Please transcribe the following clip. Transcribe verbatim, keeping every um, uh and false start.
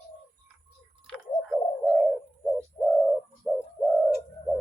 (no speech)